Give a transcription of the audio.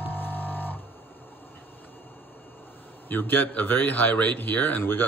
You get a very high rate here, and we got